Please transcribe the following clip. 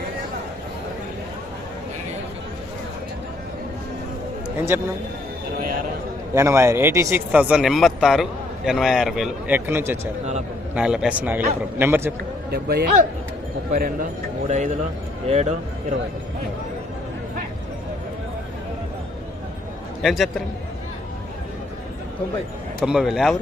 ఏం చెప్పినావు? 86, 86,000, 86, 86,000. ఎక్కడి నుంచి వచ్చారు? ఎస్ నాగలాపురం. నెంబర్ చెప్పు. 70 32 35 7 20. ఏం చెప్తారండి? 90,000. ఎవరు?